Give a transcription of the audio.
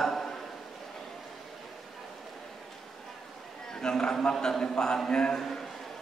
Dengan rahmat dan limpahannya.